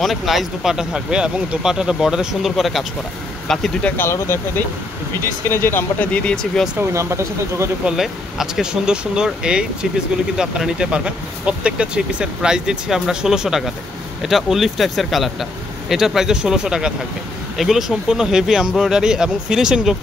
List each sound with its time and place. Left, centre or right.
0.0 s speech: centre
3.9 s speech: left
5.5 s speech: left
6.1 s speech: centre
6.8 s speech: right
7.8 s speech: centre